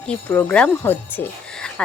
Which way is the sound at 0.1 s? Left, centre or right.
Centre.